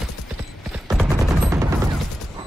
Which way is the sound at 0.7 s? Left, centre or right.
Centre.